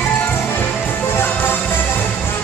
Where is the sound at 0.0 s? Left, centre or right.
Left.